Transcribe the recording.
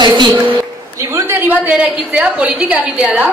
Baizik. Liburutegi bat eraikitzea politika egitea da?